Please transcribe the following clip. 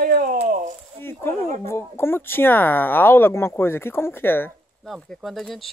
E como tinha aula, alguma coisa aqui, como que é? Não, porque quando a gente